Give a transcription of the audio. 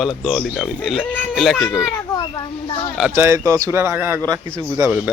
দলই না আমি এলাকে গো। আচ্ছা, এই তো সুরার আগা আগরা কিছু বুঝা পারি না।